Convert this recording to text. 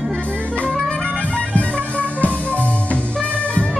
(no speech)